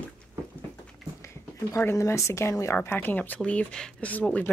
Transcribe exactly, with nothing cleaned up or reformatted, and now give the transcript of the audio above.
And pardon the mess again, we are packing up to leave. This is what we've been